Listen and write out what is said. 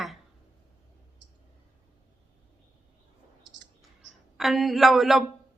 อันเรา